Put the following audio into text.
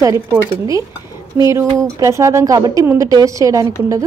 సరిపోతుంది. మీరు ప్రసాదం కాబట్టి ముందు టేస్ట్ చేయడానికి ఉండదు.